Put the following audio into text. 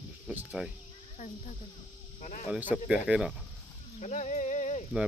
Chai. Ani sa piah kai na.